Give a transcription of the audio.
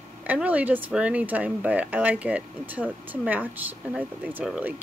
And really just for any time, but I like it to match, and I thought these were really